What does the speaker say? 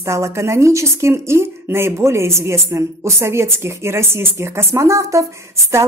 Стало каноническим и наиболее известным. У советских и российских космонавтов стало